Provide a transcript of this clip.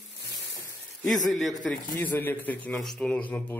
Из электрики нам что нужно будет?